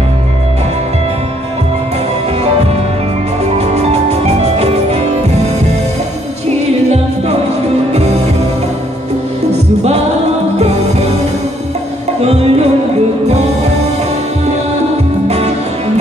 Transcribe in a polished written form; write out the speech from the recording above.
Chỉ làm tôi chùn bước, dù bao khó khăn tôi luôn vượt qua.